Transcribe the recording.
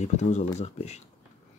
Hipotenuz olacaq 5.